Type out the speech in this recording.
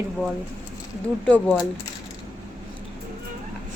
বল, দুটো বল।